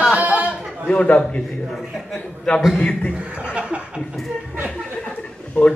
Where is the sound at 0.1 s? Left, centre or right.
Right.